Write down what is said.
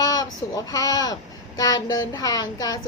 าภสุขภาพ การเดินทางการ